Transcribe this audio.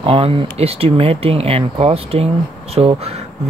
On estimating and costing. So.